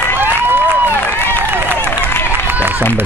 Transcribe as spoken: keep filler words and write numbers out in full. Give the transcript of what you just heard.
Somebody.